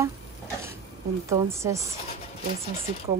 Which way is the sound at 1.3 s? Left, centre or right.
Centre.